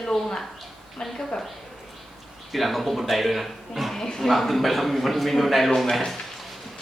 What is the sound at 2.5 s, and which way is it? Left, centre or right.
A man's voice, centre.